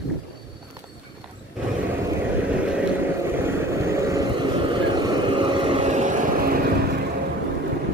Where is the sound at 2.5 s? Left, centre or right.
Centre; by 7.0 s right.